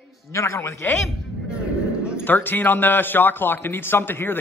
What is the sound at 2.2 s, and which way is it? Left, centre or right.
A man's voice, left.